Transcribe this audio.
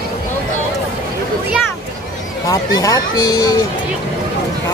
Kuya! Happy, happy.